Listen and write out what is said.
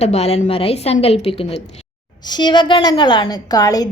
ബാലന്മാരായി സങ്കല്പിക്കുന്നത്. ശിവഗണങ്ങളാണ് കാളി.